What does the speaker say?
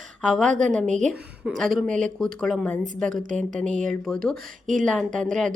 ಆವಾಗ ನಮಗೆ ಅದ್ರ ಮೇಲೆ ಕೂತ್ಕೊಳ್ಳೋ ಮನಸ್ಸು ಬರುತ್ತೆ ಅಂತಲೇ ಹೇಳ್ಬೋದು. ಇಲ್ಲ ಅಂತಂದರೆ ಅದು.